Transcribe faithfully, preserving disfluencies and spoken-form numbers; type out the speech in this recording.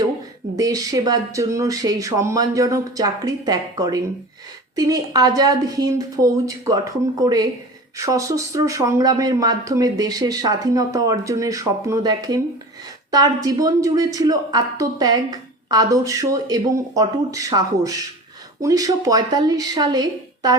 দেশ সেবার জন্য সেই সম্মানজনক চাকরি ত্যাগ করেন। তিনি আজাদ হিন্দ ফৌজ গঠন করে সশস্ত্র সংগ্রামের মাধ্যমে দেশের স্বাধীনতা অর্জনের স্বপ্ন দেখেন। তার জীবন জুড়ে ছিল আত্মত্যাগ, আদর্শ এবং অটুট সাহস। উনিশশো পঁয়তাল্লিশ সালে তার।